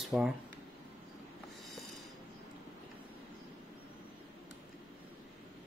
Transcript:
One.